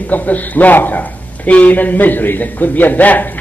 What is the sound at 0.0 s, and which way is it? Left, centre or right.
A man's voice, left.